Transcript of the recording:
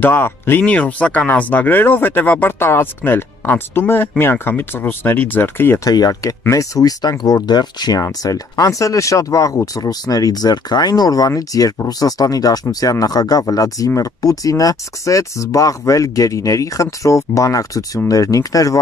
Դա լինի ռուսական անձնագրերով, հետևաբար տարածքն էլ անցնում է միանգամից ռուսների ձեռքը, եթե իհարկե մեզ հույս տանք, որ դեռ չի անցել։ Անցել է շատ վաղուց ռուսների ձեռքը, այն օրվանից, երբ Ռուսաստանի Դաշնության նախագահ Վլադիմիր Պուտինը սկսեց զբաղվել գերիների խնդրով, բանակցություններն ինքն էր։